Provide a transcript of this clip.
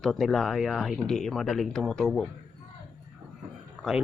Nila ay hindi madaling tumutubo.